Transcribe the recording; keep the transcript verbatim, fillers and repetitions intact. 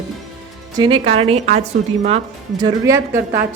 જેને કારણે આજ સુધીમાં જરૂરિયાત કરતાં.